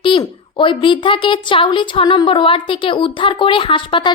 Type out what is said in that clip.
Team ওই বৃদ্ধাকে চাউলি 6 নম্বর word থেকে উদ্ধার করে হাসপাতালে।